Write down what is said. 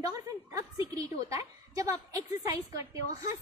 Endorphin तब secrete होता है जब आप एक्सरसाइज करते हो, हंस।